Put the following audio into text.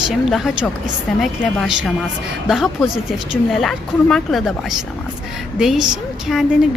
Daha çok istemekle başlamaz. Daha pozitif cümleler kurmakla da başlamaz. Değişim kendini